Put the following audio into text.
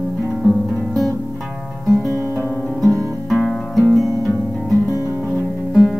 (no speech)